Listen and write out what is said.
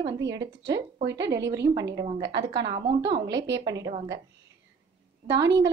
வந்து எடுத்துட்டு போயிட்டு டெலிவரியும் பண்ணிடுவாங்க. அதுக்கான அமௌண்ட்டும் அவங்களே பே பண்ணிடுவாங்க. தானியங்களை.